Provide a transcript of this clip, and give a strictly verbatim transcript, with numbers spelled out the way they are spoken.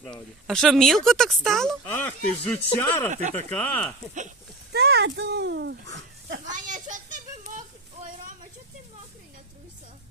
А що, мілко так стало? Ах ти жучара, ти така! Тату! Ваня, що тебе мокрий? Ой, Рома, що ти мокрий на трусах?